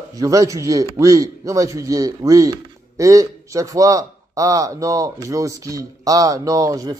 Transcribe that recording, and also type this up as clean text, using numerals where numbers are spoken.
Je vais étudier, oui, on va étudier, oui. Et chaque fois, ah non, je vais au ski. Ah non, je vais